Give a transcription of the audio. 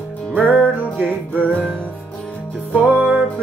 Myrtle gave birth to four.